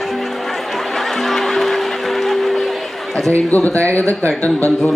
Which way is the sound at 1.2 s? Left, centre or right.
Centre.